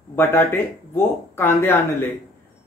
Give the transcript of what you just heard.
बटाटे व कांदे आणले.